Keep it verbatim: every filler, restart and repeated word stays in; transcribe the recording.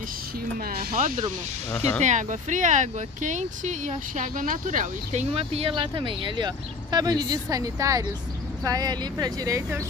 Chimarródromo, Aham. que tem água fria, água quente e acho que água natural. E tem uma pia lá também, ali ó. Sabe onde diz sanitários? Vai ali pra direita, é o